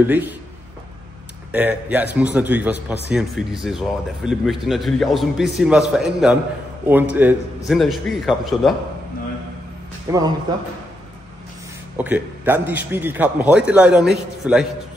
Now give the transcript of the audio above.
Ja, es muss natürlich was passieren für die Saison. Der Philipp möchte natürlich auch so ein bisschen was verändern. Und sind deine Spiegelkappen schon da? Nein. Immer noch nicht da? Okay, dann die Spiegelkappen heute leider nicht. Vielleicht